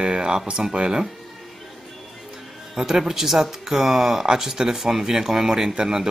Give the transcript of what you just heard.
Apăsăm pe ele. Trebuie precizat că acest telefon vine cu o memorie internă de